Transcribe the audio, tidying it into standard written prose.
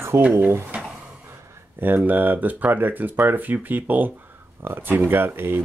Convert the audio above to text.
Cool. And this project inspired a few people. It's even got a